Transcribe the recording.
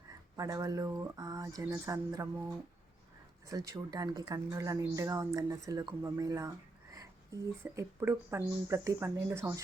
పడవలు, ఆ జనసంద్రము అసలు చూడ్డానికి కన్నుల నిండుగా ఉందండి అసలు కుంభమేళా. ఎప్పుడు ప్రతి 12 సంవత్సరాలు.